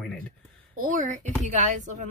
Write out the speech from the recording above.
Or if you guys live in